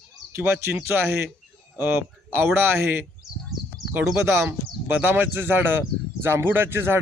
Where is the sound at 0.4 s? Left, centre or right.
Right.